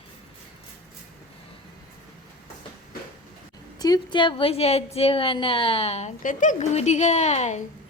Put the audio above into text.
চুপচাপ বসে আছে মানা, কত গুড গার্ল।